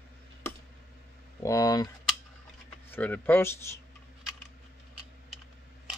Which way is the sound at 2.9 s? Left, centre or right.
Centre.